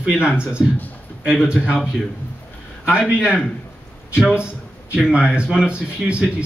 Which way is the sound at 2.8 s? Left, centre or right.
Centre.